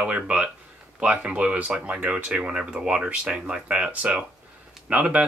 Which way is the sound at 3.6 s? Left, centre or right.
Right.